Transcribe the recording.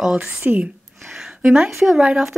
all to see. We might feel right off the